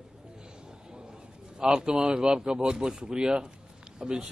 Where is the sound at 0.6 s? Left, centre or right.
Centre.